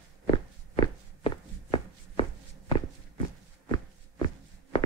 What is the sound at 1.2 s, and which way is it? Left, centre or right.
Walk, centre.